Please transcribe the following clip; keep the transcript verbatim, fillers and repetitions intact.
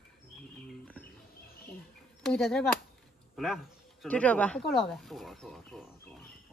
嗯，就这点吧。不来，就这吧。够了呗。够了，够了，够了，够了。